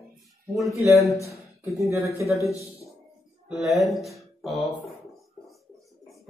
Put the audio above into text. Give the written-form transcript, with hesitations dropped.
Pool की length कितनी दे रखी है, that is length of.